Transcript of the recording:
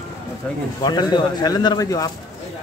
Bottle दो, शैलेंद्र भाई दो आप।